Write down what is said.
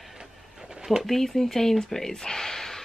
But these in Sainsbury's,